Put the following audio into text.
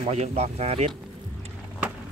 មកយើងដោះសារទៀត។